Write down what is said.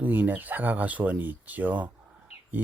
둥이네 사과과수원이 있죠. 이